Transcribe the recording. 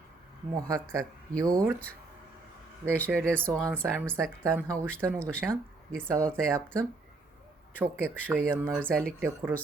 Muhakkak yoğurt ve şöyle soğan, sarımsaktan, havuçtan oluşan bir salata yaptım. Çok yakışıyor yanına, özellikle kuru.